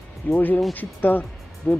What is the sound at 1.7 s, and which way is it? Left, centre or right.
Speech, left.